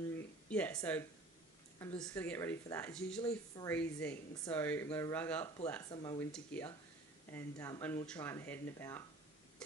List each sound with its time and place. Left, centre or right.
0.5 s speech: centre
2.0 s speech: centre
3.2 s speech: centre
3.7 s speech: centre